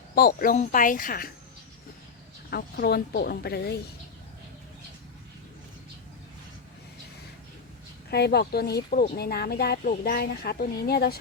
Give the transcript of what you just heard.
โปะลงไปค่ะ เอาโคลนโปะลงไปเลย ใครบอกตัวนี้ปลูกในน้ำไม่ได้ปลูกได้นะคะ ตัวนี้เนี่ยเรา